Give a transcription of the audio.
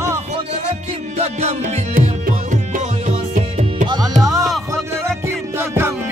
خود رقیب د ګمبلې په اوبو یوسي، الله خود رقیب د.